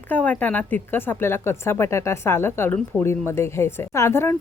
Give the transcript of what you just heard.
जितका वाटाणा तितकाच आपल्याला कच्चा बटाटा सालं काढून फोडींमध्ये घ्यायचा आहे. साधारण.